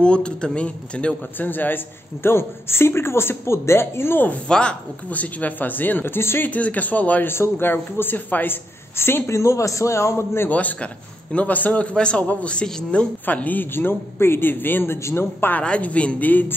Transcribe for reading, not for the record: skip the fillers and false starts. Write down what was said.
Outro também, entendeu? R$ 400. Então, sempre que você puder inovar o que você estiver fazendo, eu tenho certeza que a sua loja, seu lugar, o que você faz, sempre inovação é a alma do negócio, cara. Inovação é o que vai salvar você de não falir, de não perder venda, de não parar de vender, de